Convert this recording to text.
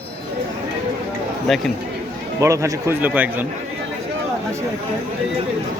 দেখেন বড় খাসি খুঁজলো কয়েকজন।